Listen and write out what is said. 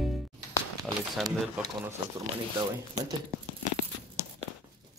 Alexander va a conocer a su hermanita hoy. Vente.